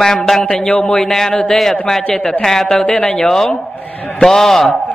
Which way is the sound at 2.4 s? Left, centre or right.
Centre.